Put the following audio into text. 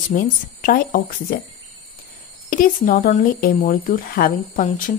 Means trioxygen. It is not only a molecule having function